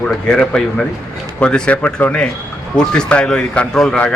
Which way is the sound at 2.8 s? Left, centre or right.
Centre.